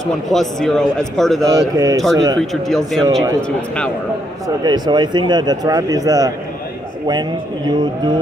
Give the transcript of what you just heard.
1 plus 0 as part of the target creature deals damage equal to its power. So I think that the trap is when you do.